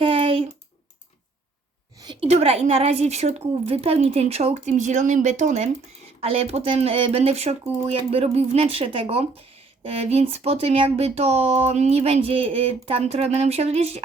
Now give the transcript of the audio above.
Okej. I dobra, i na razie w środku wypełni ten czołg tym zielonym betonem, ale potem będę w środku jakby robił wnętrze tego, więc potem jakby to nie będzie, tam trochę będę musiał zliczyć.